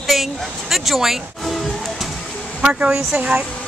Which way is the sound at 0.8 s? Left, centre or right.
Centre.